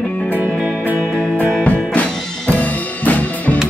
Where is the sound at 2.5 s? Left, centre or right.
Left.